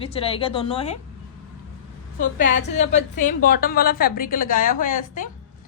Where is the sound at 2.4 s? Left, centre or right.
Left.